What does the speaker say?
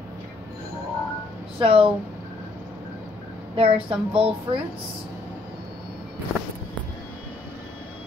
So there are some Vol fruits.